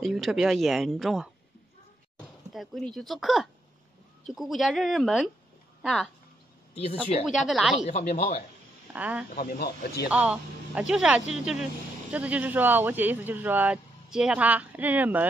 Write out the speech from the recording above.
晕车比较严重啊。带闺女去做客，去姑姑家认认门啊。第一次去。姑姑家在哪里？要放鞭炮哎。啊。要放鞭炮，要接。哦，啊，就是啊，就是，这次就是说我姐意思就是说接一下她，认认门。